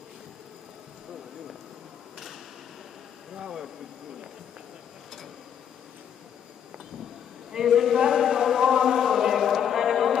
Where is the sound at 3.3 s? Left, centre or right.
Centre.